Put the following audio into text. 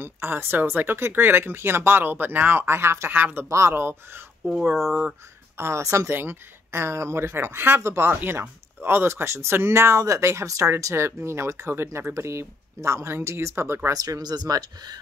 So I was like, okay, great, I can pee in a bottle, but now I have to have the bottle or something. What if I don't have the bottle? You know, all those questions. So now that they have started to, you know, with COVID and everybody not wanting to use public restrooms as much,